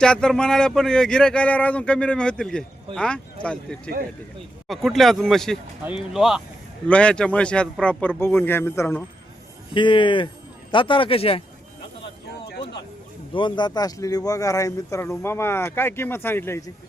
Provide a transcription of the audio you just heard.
तर म्हणाल्या, पण गिऱ्हाईक आल्यावर अजून कमी रमी होतील की? हा, चालते, ठीक आहे, ठीक आहे. कुठल्या अजून म्हशी? लोहा. लोह्याच्या म्हशी आहेत प्रॉपर, बघून घ्या मित्रांनो. ही दाताला कशी आहे? दोन दात असलेली वगार आहे मित्रांनो. मामा, काय किंमत सांगितली याची?